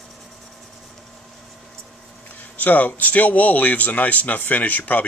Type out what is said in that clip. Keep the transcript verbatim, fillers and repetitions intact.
So steel wool leaves a nice enough finish you probably